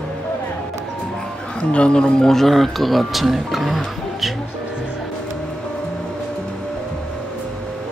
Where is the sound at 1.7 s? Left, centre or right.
Left.